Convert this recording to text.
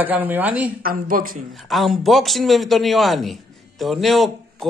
Θα κάνουμε, Ιωάννη; Unboxing. Unboxing με τον Ιωάννη. Το νέο.